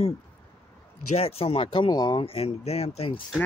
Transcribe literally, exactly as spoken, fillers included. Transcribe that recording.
Jacks on my come along, and the damn thing snapped.